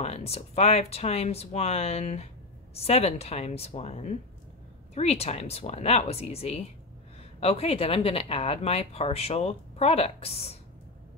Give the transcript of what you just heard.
So 5 times 1, 7 times 1, 3 times 1. That was easy. Okay, then I'm going to add my partial products.